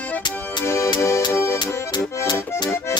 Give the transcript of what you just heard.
(no speech)